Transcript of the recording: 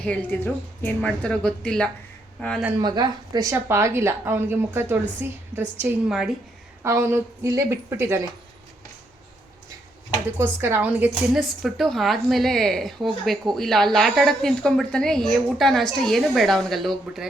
ಹೇಳ್ತಿದ್ರು. ಏನು ಮಾಡ್ತಾರೋ ಗೊತ್ತಿಲ್ಲ. ನನ್ನ ಮಗ ಫ್ರೆಶ್ ಅಪ್ ಆಗಿಲ್ಲ. ಅವನಿಗೆ ಮುಖ ತೊಳಸಿ, ಡ್ರೆಸ್ ಚೇಂಜ್ ಮಾಡಿ, ಅವನು ಇಲ್ಲೇ ಬಿಟ್ಬಿಟ್ಟಿದ್ದಾನೆ. ಅದಕ್ಕೋಸ್ಕರ ಅವನಿಗೆ ತಿನ್ನಿಸ್ಬಿಟ್ಟು ಆದಮೇಲೆ ಹೋಗಬೇಕು. ಇಲ್ಲ ಅಲ್ಲಿ ಆಟ ಆಡೋಕ್ಕೆ ನಿಂತ್ಕೊಂಡ್ಬಿಡ್ತಾನೆ. ಊಟ ನಾಷ್ಟ ಏನೂ ಬೇಡ ಅವನಿಗೆ ಅಲ್ಲಿ ಹೋಗ್ಬಿಟ್ರೆ.